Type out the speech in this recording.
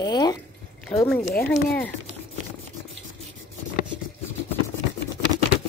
Thử mình vẽ thôi nha.